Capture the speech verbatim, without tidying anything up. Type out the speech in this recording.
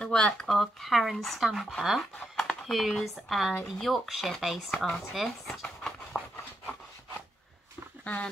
The work of Karen Stamper, who's a Yorkshire-based artist. And